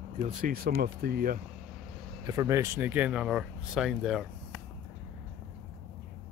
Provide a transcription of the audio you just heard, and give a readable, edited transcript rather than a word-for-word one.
You'll see some of the information again on our sign there.